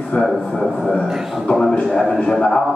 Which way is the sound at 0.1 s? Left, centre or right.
Left.